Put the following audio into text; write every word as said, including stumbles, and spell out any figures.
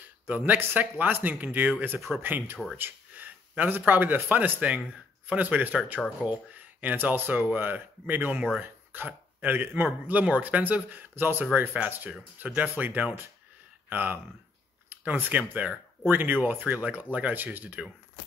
The next sec last thing you can do is a propane torch. Now this is probably the funnest thing, funnest way to start charcoal, and it's also, uh, maybe a little more cut, more, a little more expensive, but it's also very fast too. So definitely don't, um, don't skimp there. Or you can do all three like, like I choose to do.